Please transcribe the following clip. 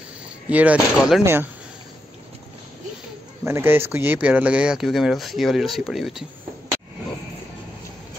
ये रहा कॉलर नया, मैंने कहा इसको यही प्यारा लगेगा क्योंकि मेरे पास ये वाली रस्सी पड़ी हुई थी।